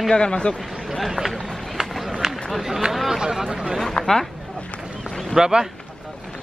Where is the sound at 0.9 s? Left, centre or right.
Centre.